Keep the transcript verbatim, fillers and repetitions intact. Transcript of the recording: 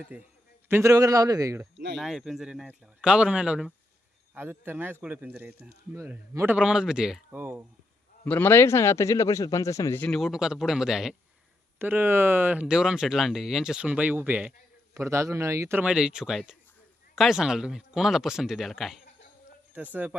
ते पिंजरे वगैरे लावले का इकडं? नाही, पिंजरे नाहीत लावले. का बरं नाही लावले मग? अजून तर नाहीच कुठे पिंजरे इथं. बरं, मोठ्या प्रमाणात भीती आहे. हो. बरं, मला एक सांगा, आता जिल्हा परिषद पंचायत समितीची निवडणूक आता पुण्यामध्ये आहे, तर अं, देवराम शेठ लांडे यांची सुनबाई उभी आहे, परत अजून इतर महिला इच्छुक आहेत, काय सांगाल तुम्ही, कोणाला पसंती द्याल काय? तसं.